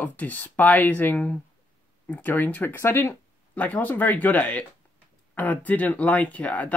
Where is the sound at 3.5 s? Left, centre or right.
Left.